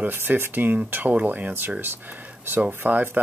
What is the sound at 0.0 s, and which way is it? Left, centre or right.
Speech, right.